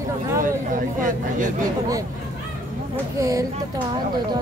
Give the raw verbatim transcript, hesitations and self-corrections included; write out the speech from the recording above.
Sábado y domingo, Ayer, ayer vino. Porque, porque él está trabajando.